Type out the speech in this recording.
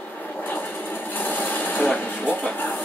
So I can swap it.